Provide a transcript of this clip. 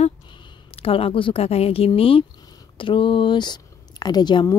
Kalau aku suka kayak gini. Terus ada jamur.